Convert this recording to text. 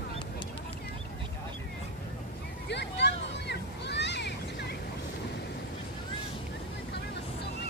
Dude,